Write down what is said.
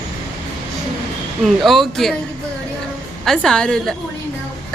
Okay, അത് സാരമില്ല.